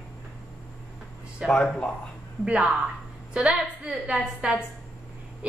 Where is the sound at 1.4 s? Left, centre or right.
Centre.